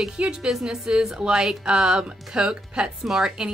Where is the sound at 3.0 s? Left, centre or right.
Centre.